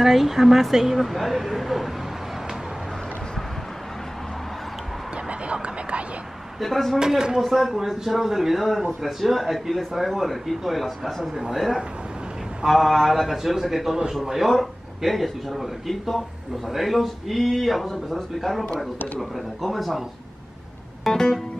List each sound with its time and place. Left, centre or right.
0.0 s speech: centre
5.5 s whispering: right
6.6 s speech: centre
7.2 s speech: centre
7.4 s speech: centre
21.0 s speech: centre